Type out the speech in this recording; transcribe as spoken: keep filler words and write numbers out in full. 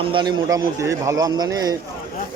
আমদানি মোটামুটি ভালো আমদানি।